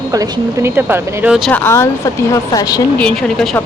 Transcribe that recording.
Collection কিন্তু নিতে পারবেন। এটা হচ্ছে আল ফাতিহা fashion, green Sonika shop.